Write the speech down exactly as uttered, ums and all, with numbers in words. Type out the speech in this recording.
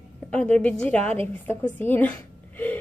Ora dovrebbe girare questa cosina.